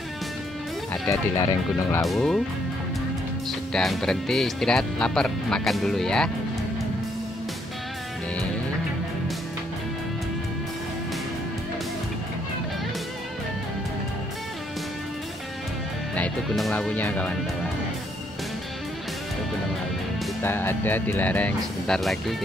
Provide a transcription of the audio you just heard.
Ada di lereng Gunung Lawu. Sedang berhenti istirahat, lapar, makan dulu ya. Ini. Nah, itu Gunung Lawunya kawan-kawan. Itu Gunung Lawu. Kita ada di lereng, sebentar lagi.